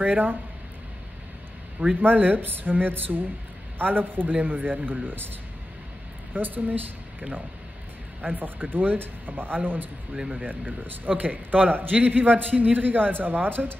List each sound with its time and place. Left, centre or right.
0.0 s a man's voice: right
2.0 s a man's voice: right
6.3 s a man's voice: right